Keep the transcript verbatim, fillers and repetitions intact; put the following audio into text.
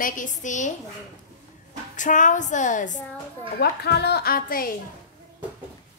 Next is the trousers. What color are they?